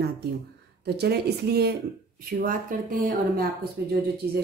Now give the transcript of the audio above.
बनाती हूँ। तो चले इसलिए शुरुआत करते हैं और मैं आपको इसमें जो जो चीज़ें।